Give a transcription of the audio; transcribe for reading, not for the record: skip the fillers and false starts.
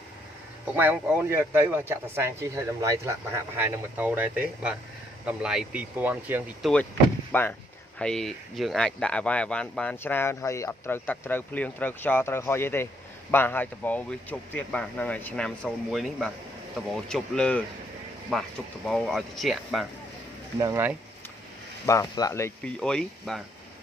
ពុកម៉ែបងប្អូនយកទៅបាទចាក់តសាំងជីឲ្យតម្លៃថ្លាក់ប្រហាក់ប្រហែលនឹងម៉ូតូដែរទេបាទតម្លៃ2000ជាងតិចតួចបាទហើយយើងអាចដាក់អវ៉ាអវ៉ានបានច្រើនហើយអត់ត្រូវទឹកត្រូវភ្លៀងត្រូវខ្យល់ត្រូវហុយអីទេបាទហើយដបវាជប់ទៀតបាទហ្នឹងហើយឆ្នាំ01នេះបាទដបជប់លើបាទជប់ដបឲ្យត្រជាក់បាទហ្នឹងហើយបាទផ្លាកលេខ2អុយបាទ។